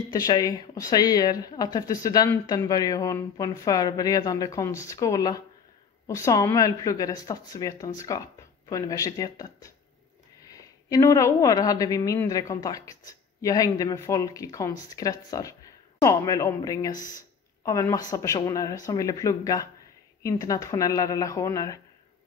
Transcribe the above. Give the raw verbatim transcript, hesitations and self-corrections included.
Sig och säger att efter studenten började hon på en förberedande konstskola och Samuel pluggade statsvetenskap på universitetet. I några år hade vi mindre kontakt. Jag hängde med folk i konstkretsar. Samuel omringes av en massa personer som ville plugga internationella relationer.